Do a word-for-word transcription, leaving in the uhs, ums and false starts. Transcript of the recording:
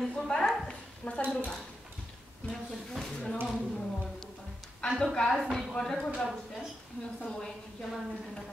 Disculpa, ara m'estan trucant. No, no, molt ocupat. En tot cas, li pot recordar vostè? No, està un moment, jo me n'he.